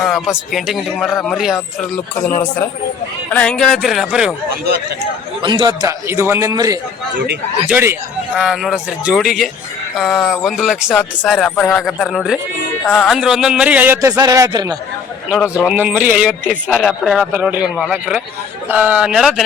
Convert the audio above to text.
ವಾಪಸ್ ಪೇಂಟಿಂಗ್ ಗಿಂಟಿಂಗ್ ಮಾಡ್ರ ಮರಿ ಯಾವ ಥರ ಲುಕ್ ಅದು ನೋಡಸ್ತಾರ. ಅಣ್ಣ, ಹೆಂಗೆ ಹೇಳ್ತೀರಿ ಅಪ್ಪರಿ? 1.10. ಇದು ಒಂದೇನ್ ಮರಿ? ಜೋಡಿ. ಜೋಡಿ. ನೋಡ ಸರ್, ಜೋಡಿಗೆ 1,10,000 ವ್ಯಾಪಾರ ಹೇಳಕತ್ತಾರ ನೋಡ್ರಿ. ಅಂದ್ರೆ ಒಂದೊಂದ್ ಮರಿ 55,000 ಹೇಳತ್ತೀರಿ ನಾ. ನೋಡ ಸರ್, ಒಂದೊಂದ್ ಮರಿ 55,000 ವ್ಯಾಪಾರ ಹೇಳತ್ತಾರ ನೋಡ್ರಿ ಒಂದ್ ಮಾಲಕರು. ನಡತ್ತೆ.